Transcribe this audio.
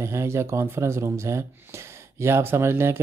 हैं या conference rooms हैं, या आप समझ लें कि।